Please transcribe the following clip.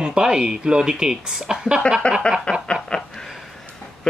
Kumpay, Lodi Cakes.